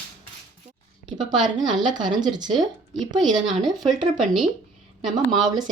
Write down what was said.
இப்போ பாருங்கள், நல்லா கரைஞ்சிருச்சு. இப்போ இதை நான் ஃபில்டர் பண்ணி நம்ம மாவில்.